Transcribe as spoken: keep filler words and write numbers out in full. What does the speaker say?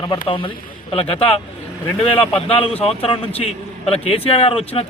కనబడతా ఉన్నది. అలా గత రెండు వేల పద్నాలుగు సంవత్సరం నుంచి అలా కేసీఆర్ గారు వచ్చిన.